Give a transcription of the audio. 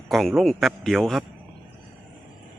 กล่องลงแป๊บเดียวครับ